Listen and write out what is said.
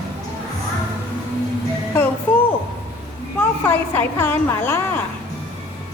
เหิงฟู่ หม้อไฟสายพานหม่าล่า